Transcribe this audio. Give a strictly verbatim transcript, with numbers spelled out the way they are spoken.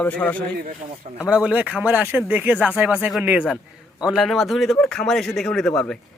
সরাসরি। নিবে, সমস্যা নেই। আমরা বলি ভাই খামারে আসেন, দেখে যাচাই বাছাই করে নিয়ে যান। অনলাইনের মাধ্যমে নিতে পারেন, খামারে এসে দেখেও নিতে পারবে।